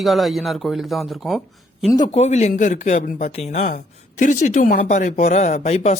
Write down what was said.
ஐயனார் கோவிலுக்கு தான் வந்திருக்கோம். இந்த கோவில் எங்கே இருக்குது அப்படின்னு பார்த்தீங்கன்னா, திருச்சி டு மணப்பாறை போகிற பைபாஸ்.